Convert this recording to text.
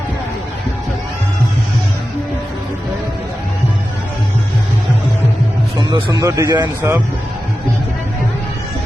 সুন্দর সুন্দর ডিজাইন সব।